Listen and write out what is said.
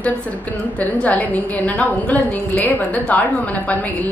Symptoms இருக்குன்னு தெரிஞ்சாலே நீங்க என்னன்னா உங்களை நீங்களே வந்து தாழ்வு மனப்பான்மை.